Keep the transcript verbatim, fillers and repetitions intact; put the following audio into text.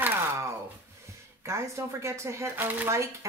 Now, guys, don't forget to hit a like.